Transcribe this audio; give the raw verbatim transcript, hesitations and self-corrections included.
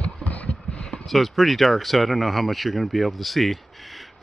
So it's pretty dark, so I don't know how much you're gonna be able to see.